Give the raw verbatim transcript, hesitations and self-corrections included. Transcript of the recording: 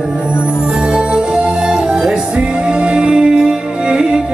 Εσύ.